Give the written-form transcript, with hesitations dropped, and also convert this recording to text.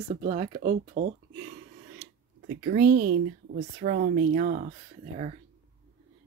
The black opal. The green was throwing me off there.